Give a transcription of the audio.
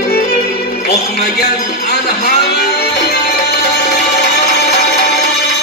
Oqmagan anhor.